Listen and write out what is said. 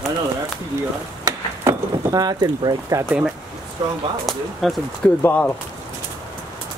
I know, the FPDR. Ah, it didn't break. God damn it. Strong bottle, dude. That's a good bottle.